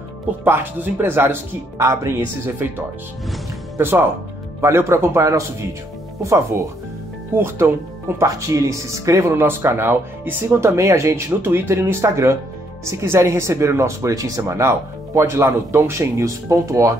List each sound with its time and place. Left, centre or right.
0.4 s speech: right
3.7 s speech: right